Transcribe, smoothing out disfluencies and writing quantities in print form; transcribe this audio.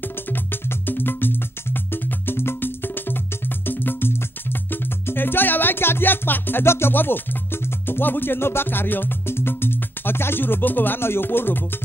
Ejọ ya wa cha dia ẹkpa, ẹdọke ọvuọvo, ohwo ọvo che no ba kariọ. Ọ cha jẹ Urhobo ko wa nọ yẹ ohwo Urhobo.